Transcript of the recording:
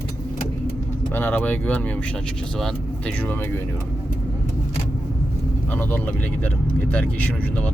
Ben arabaya güvenmiyorum işin açıkçası. Ben tecrübeme güveniyorum. Anadolu'la bile giderim. Yeter ki işin ucunda.